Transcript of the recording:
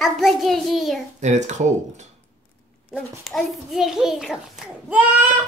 And it's cold.